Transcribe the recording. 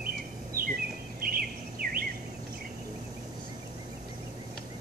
(no speech)